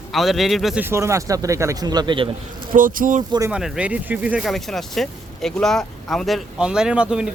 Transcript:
আমাদের রেডি ড্রেসের শোরুমে আসলে আপনারা এই কালেকশনগুলো পেয়ে যাবেন। প্রচুর পরিমাণে রেডি থ্রি পিসের কালেকশন আসছে। এগুলা আমাদের অনলাইনের মাধ্যমে নিতে।